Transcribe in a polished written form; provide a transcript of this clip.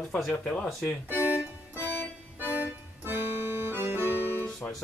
Fazer até lá assim. Só isso.